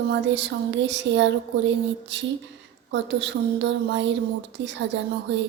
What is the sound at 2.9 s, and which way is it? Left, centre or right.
Speech, right.